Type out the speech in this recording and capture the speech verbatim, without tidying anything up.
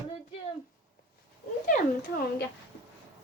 Anacığım. Gel mi? Tamam gel.